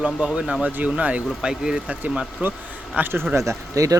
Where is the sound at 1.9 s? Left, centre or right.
Right.